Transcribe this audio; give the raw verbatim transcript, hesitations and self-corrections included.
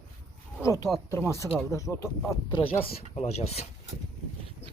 Rota attırması kaldı. Rota attıracağız, alacağız.